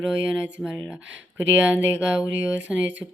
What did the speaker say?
연하지 말라. 그리야 내가 우리의 손에.